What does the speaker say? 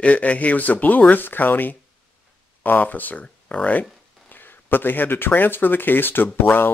He was a Blue Earth County officer, all right? But they had to transfer the case to Brown